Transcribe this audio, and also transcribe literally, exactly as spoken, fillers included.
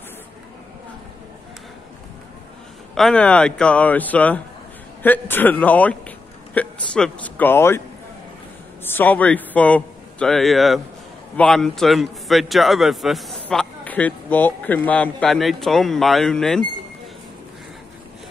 Anyway guys, uh, hit the like, hit subscribe. Sorry for the uh, random video of a fat kid walking round Benidorm moaning.